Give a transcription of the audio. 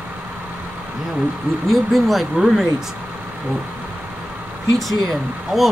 Yeah, we have been like roommates. Well, Peachy and all